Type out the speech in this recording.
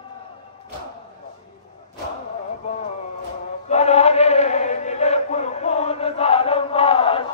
قرار دل پرخون زارم.